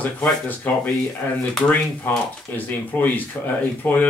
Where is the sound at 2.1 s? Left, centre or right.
Left.